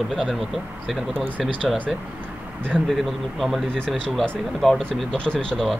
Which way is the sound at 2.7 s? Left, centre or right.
Centre.